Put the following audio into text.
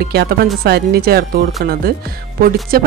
പൊടിക്കാത്ത പഞ്ചസാരനെ ചേർത്ത് കൊടുക്കണത്. പൊടിച്ച